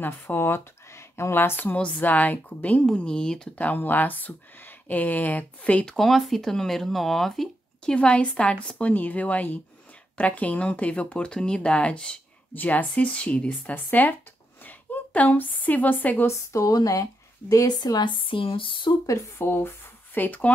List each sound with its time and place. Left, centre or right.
0.0 s speech: left
1.3 s speech: left
3.1 s a woman's voice: centre
3.5 s speech: left
5.9 s speech: centre
7.8 s a woman's voice: centre
16.3 s speech: left
18.9 s speech: left
19.3 s speech: left
20.2 s speech: left